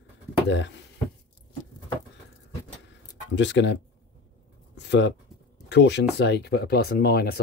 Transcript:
There. I'm just going to, for caution's sake, put a plus and minus